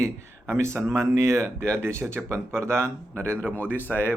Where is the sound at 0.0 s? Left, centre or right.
Right.